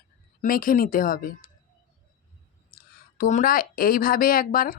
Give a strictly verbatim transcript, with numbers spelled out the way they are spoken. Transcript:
মেখে নিতে হবে। তোমরা এইভাবে একবার।